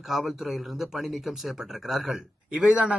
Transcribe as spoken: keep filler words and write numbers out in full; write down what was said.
காவல்துறையிலிருந்து பணி நீக்கம் செய்யப்பட்டிருக்கிறார்கள். இவைதான்.